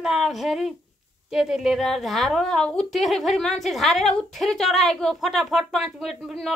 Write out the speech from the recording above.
फेरि त्यति लिएर झारो, अब उत्तेरी फेरि मान्छे झारेर उत्थेरी चढाएको फटाफट 5 मिनट पनि।